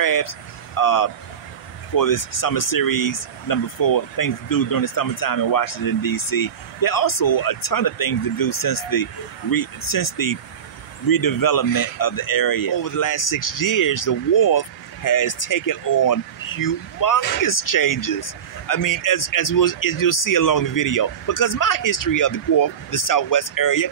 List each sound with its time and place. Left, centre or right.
0.0 s vehicle: left
0.7 s speech: left